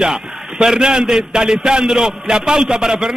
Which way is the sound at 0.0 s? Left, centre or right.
Centre.